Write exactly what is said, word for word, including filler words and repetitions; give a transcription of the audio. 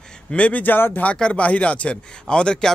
Maybe যারা ঢাকার বাহিরে আছেন, আমাদের।